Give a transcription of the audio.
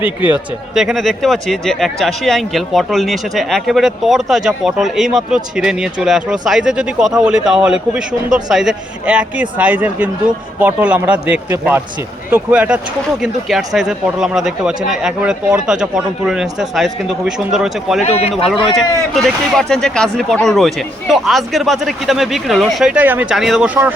বিক্রি হচ্ছে। তো এখানে দেখতে পাচ্ছি যে এক চাষি আঙ্কেল পটল নিয়ে এসেছে, একেবারে তরতাজা পটল এইমাত্র ছিঁড়ে নিয়ে চলে আসলো। সাইজে যদি কথা বলি তাহলে খুবই সুন্দর সাইজে, একই সাইজের কিন্তু পটল আমরা দেখতে পাচ্ছি। তো খুব একটা ছোট কিন্তু ক্যাট সাইজের পটল আমরা দেখতে পাচ্ছি না, একেবারে তরতাজা পটল তুলে নিয়ে এসেছে। সাইজ কিন্তু খুবই সুন্দর রয়েছে, কোয়ালিটিও কিন্তু ভালো রয়েছে। তো দেখতেই পাচ্ছেন যে কাজলি পটল রয়েছে। তো আজকের বাজারে কী দামে বিক্রি হলো সেটাই আমি জানিয়ে দেবো। সরাসরি।